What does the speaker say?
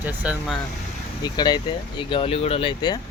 వచ్చేస్తుంది మా ఇక్కడైతే ఈ గౌలిగూడలో అయితే.